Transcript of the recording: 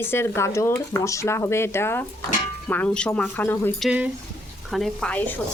গাজর মশলা হবে এটা, মাংস মাখানো হয়েছে, এখানে পায়েস হচ্ছে।